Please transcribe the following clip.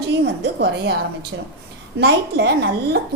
வந்து குறைய ஆரம்பிச்சிடும். நைட்டில் நல்லா.